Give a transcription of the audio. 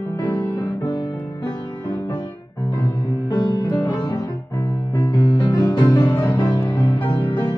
(no speech)